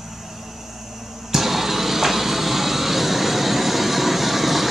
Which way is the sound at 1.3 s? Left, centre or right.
Centre.